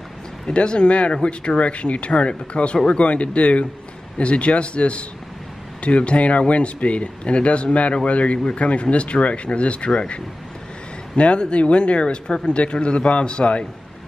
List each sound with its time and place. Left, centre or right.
0.5 s speech: left